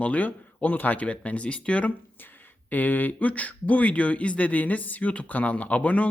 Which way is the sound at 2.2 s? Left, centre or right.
Left.